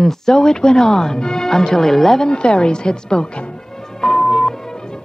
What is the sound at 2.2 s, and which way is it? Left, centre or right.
A woman's voice, left.